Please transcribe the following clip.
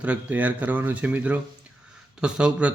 પત્રક તૈયાર કરવાનું છે મિત્રો. તો સૌ.